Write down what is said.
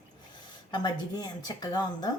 ఆ మజ్జిగ ఎంత చక్కగా ఉందో.